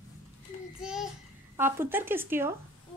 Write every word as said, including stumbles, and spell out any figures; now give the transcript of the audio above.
आप पुत्र किसके हो?